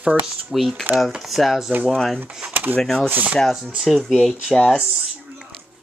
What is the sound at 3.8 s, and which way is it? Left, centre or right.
Speech, centre.